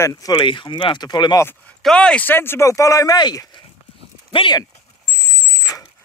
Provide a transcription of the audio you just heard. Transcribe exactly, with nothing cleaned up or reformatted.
Fully, I'm gonna have to pull him off. Guys, sensible, follow me. Minion.